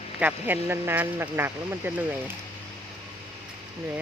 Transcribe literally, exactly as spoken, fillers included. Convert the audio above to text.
จับแฮนด์นานๆหนักๆแล้วมันจะเหนื่อย เหนื่อย